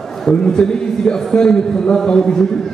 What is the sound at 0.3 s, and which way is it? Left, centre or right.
A man's voice, centre.